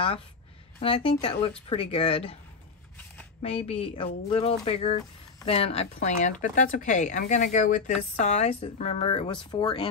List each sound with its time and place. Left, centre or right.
0.7 s speech: centre
3.4 s speech: centre